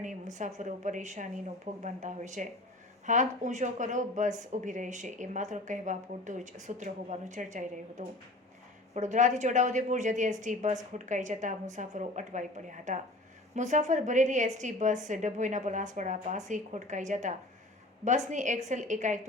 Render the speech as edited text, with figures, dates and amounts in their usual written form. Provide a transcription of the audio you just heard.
મુસાફરો પરેશાનીનો ભોગ બનતા હોય છે. હાથ ઊંચો કરો, બસ ઊભી રહેશે, એ માત્ર કહેવા પૂરતું જ સૂત્ર હોવાનું ચર્ચાઈ રહ્યું હતું. વડોદરાથી છોટાઉદેપુર જતી એસટી બસ ખોટકાઈ જતા મુસાફરો અટવાઈ પડ્યા હતા. મુસાફર ભરેલી એસટી બસ ડભોઈના પલાસવાડા પાસે ખોટકાઈ જતા બસની એક્સેલ એકાએક.